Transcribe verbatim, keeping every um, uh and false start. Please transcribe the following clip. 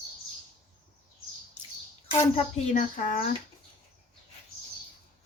ค่อนทัพพีนะคะ